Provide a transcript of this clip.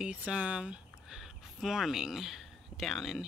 See some forming down in